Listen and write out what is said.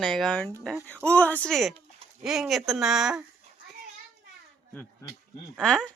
అంటే ఊ శ్రీ ఏం చేస్తున్నా? ఆ?